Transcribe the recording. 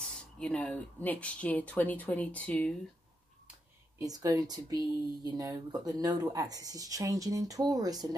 You know, next year, 2022, is going to be, you know, we've got the nodal axis is changing in Taurus, and